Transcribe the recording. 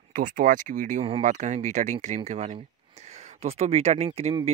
दोस्तों आज की वीडियो में हम बात करें बीटाडीन क्रीम के बारे में। दोस्तों बीटाडीन क्रीम।